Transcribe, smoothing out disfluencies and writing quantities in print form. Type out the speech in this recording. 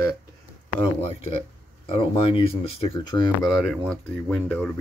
I don't like that. I don't mind using the sticker trim, but I didn't want the window to be.